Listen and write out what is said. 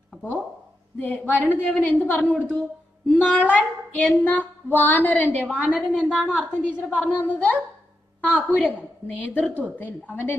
അപ്പോ വരുണദേവൻ എന്ത് പറഞ്ഞു കൊടുത്തു? നളൻ എന്ന വാനരന്റെ, വാനരൻ എന്താണ് അർത്ഥം ടീച്ചർ പറഞ്ഞു തന്നത്? ആ കുരങ്ങൻ നേതൃത്വത്തിൽ, അവന്റെ